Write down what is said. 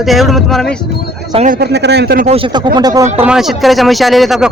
त्या एवढं तुम्हाला मी सांगण्याचा प्रयत्न करणार आहे. मित्रांनो, पाहू शकता, खूप मोठ्या प्रमाणात शेतकऱ्याच्या म्हशी आलेल्या आहेत आपल्या.